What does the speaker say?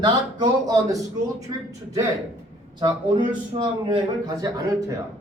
Not go on the school trip today. 자, 오늘 수학여행을 가지 않을 테야.